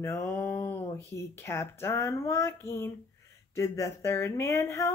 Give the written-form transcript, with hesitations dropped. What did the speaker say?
No, he kept on walking. Did the third man help?